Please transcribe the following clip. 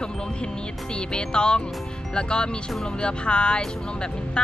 ชมรมเทนนิสตีเปตอง แล้วก็มีชมรมเรือพาย ชมรมแบดมินตั